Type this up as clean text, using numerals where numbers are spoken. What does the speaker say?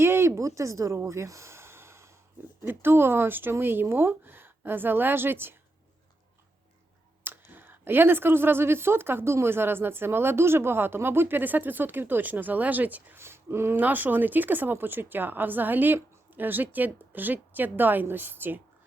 І будьте здорові. Від того, що ми їмо, залежить. Я не скажу зразу в відсотках, думаю зараз над цим, але дуже багато, мабуть, 50% точно залежить нашого не тільки самопочуття, а взагалі життєдайності.